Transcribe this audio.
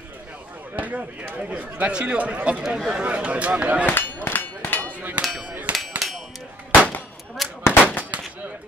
Very good. Thank you. Black chili. Okay.